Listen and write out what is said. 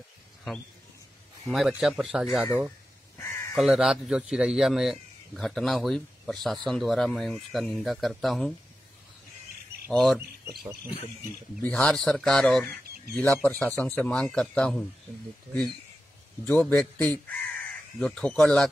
हाँ। मैं बच्चा प्रसाद यादव, कल रात जो चिरैया में घटना हुई प्रशासन द्वारा, मैं उसका निंदा करता हूं और बिहार सरकार और जिला प्रशासन से मांग करता हूं कि जो व्यक्ति जो ठोकर।